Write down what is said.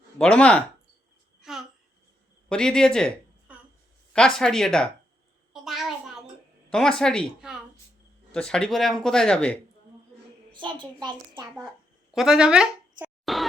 বড় মা। হ্যাঁ। পরিয়ে দিয়েছে? হ্যাঁ। কার শাড়ি এটা? এটা আমার শাড়ি। তোমার শাড়ি? হ্যাঁ। তো শাড়ি পরে এখন কোথায় যাবে? শ্বশুর বাড়ি যাবো। কোথায় যাবে?